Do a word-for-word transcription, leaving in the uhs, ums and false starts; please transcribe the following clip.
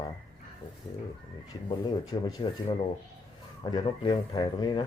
โอเคนี่ชิ้นเบลเลอร์เชื่อไม่เชื่อชิ้นละโล อ่ะเดี๋ยวต้องเกลียงแผ่ตรงนี้นะ